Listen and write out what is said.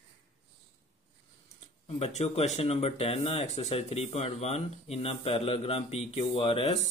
بچو، question number 10 آ، exercise 3.1۔ In a parallelogram PQRS.